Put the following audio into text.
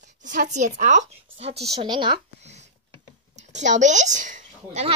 Das hat sie jetzt auch. Das hat sie schon länger. Glaube ich. Dann